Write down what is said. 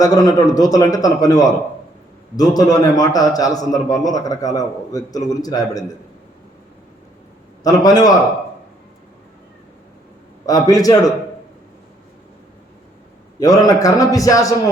దగ్గర ఉన్నటువంటి దూతలు అంటే తన పనివారు. దూతలు అనే మాట చాలా సందర్భాల్లో రకరకాల వ్యక్తుల గురించి రాయబడింది. తన పనివారు పిలిచాడు. ఎవరన్నా కర్ణపిశాచము.